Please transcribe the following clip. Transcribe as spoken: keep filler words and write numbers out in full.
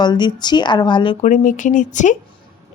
দিচ্ছি আর ভালো করে মেখে নিচ্ছি।